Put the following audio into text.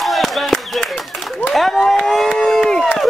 Emily!